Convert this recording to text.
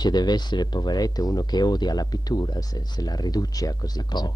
Ci deve essere, poveretto, uno che odia la pittura, se la riduce a così poco.